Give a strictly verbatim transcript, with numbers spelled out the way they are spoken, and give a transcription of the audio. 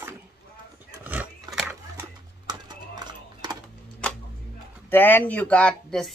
Then you got this.